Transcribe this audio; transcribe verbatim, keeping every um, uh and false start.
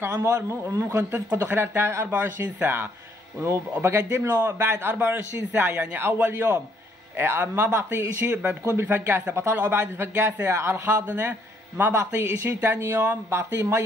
عمر ممكن تفقده خلال أربعة وعشرين ساعة. وبقدم له بعد أربعة وعشرين ساعة، يعني أول يوم ما بعطيه إشي، بكون بالفقاسه، بطلعه بعد الفقاسه على الحاضنة ما بعطيه إشي. ثاني يوم بعطيه مي.